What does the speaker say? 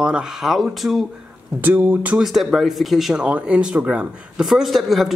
On how to do two-step verification on Instagram. The first step you have to